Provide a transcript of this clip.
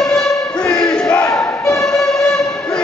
Please.